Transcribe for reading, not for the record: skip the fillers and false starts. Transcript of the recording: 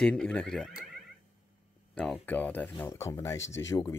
Didn't even know I could do that. Oh God, I don't even know what the combinations is. You're going to be